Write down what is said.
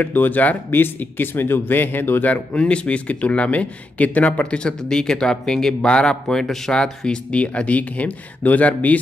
2020-21 में जो व्यय है 2019-20 की तुलना में कितना प्रतिशत अधिक है? तो आप कहेंगे 12.7% अधिक है। 2020